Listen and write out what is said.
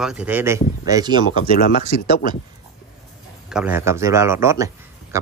Bác thể thấy đây, đây chính là một cặp dây loa McIntosh này. Cặp này là cặp dây loa lọt đót này. Cặp.